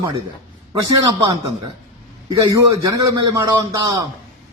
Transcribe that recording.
ಮಾಡಿದೆ. ಪ್ರಶ್ನೆ ಏನಪ್ಪಾ ಅಂತಂದ್ರೆ, ಈಗ ಇವ ಜನಗಳ ಮೇಲೆ ಮಾಡುವಂತ.